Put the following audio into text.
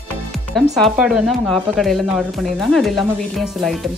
சாப்பாடு வந்து அவங்க ஆப்ப கடையிலேருந்து ஆர்டர் பண்ணியிருந்தாங்க. அது இல்லாமல் வீட்லேயும் சில ஐட்டம்ஸ்.